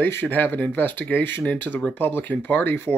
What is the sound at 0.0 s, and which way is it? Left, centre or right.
Speech, left.